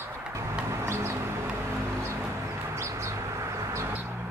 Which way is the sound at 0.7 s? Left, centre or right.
Right.